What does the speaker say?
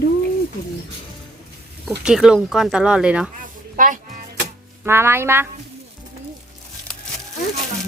ดู กุกกิ๊กลงก้อนตลอดเลยเนาะ ไป มามาอีมา